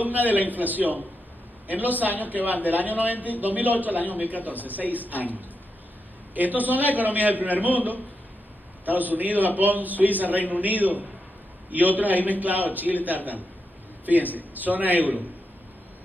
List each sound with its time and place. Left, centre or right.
0.0 s a sound: right
0.5 s a man's voice: right
6.3 s a man's voice: right